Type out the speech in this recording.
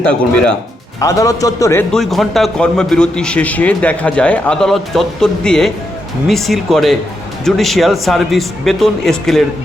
কর্মীরা। আদালত চত্বরে 2 ঘন্টা কর্মবিরতি শেষে দেখা যায় আদালত চত্বর দিয়ে মিছিল করে জুডিশিয়াল সার্ভিস বেতন স্কেলের।